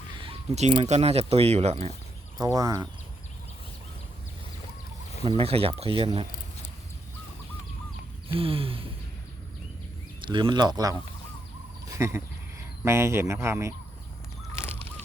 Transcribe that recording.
จริงๆมันก็น่าจะตุยอยู่แล้วเนี่ย เพราะว่า มันไม่ขยับเขยื้อนแล้ว หรือมันหลอกเรา ไม่ให้เห็นนะภาพนี้